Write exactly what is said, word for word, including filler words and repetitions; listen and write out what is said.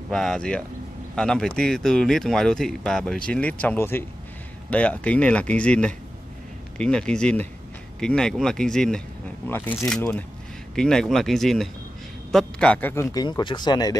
Và gì ạ? À, năm phẩy tư lít ngoài đô thị và bảy phẩy chín lít trong đô thị. Đây ạ, kính này là kính zin này. Kính là kính zin này. Kính này cũng là kính zin này, cũng là kính zin luôn này. Kính này cũng là kính zin này. Tất cả các gương kính của chiếc xe này đều.